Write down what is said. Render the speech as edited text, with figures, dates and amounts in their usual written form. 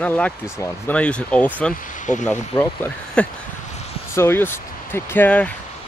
I like this one. I'm gonna use it often, hope not broke, but so just take care.